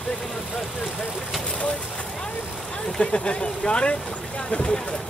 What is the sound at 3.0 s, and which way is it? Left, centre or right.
Speech, left.